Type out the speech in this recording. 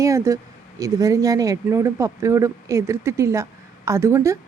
അത് ഇതുവരെ ഞാൻ ഏട്ടനോടും പപ്പയോടും എതിർത്തിട്ടില്ല. അതുകൊണ്ട്.